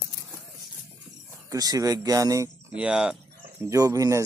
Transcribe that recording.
कृषि वैज्ञानिक या जो भी।